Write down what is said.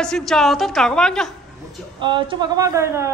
Xin chào tất cả các bác nhé. Chúc mừng các bác, đây là.